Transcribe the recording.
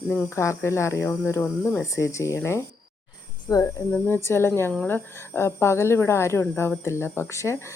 നിങ്ങൾക്ക് ആർക്കെങ്കിലും അറിയാവുന്നവരൊന്ന് മെസ്സേജ് ചെയ്യണേ. എന്തെന്ന് വെച്ചാൽ ഞങ്ങൾ പകലിവിടെ ആരും ഉണ്ടാവത്തില്ല. പക്ഷേ.